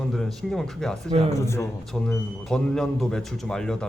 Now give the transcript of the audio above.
직원들은 신경을 크게 안 쓰지 않는데 그렇죠. 저는 뭐 전년도 매출 좀 알려달라.